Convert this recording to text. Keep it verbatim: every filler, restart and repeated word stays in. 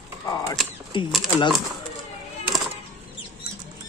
T अलग।